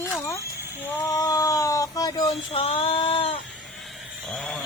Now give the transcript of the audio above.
เหรอ ว้าวข้าโดนช้า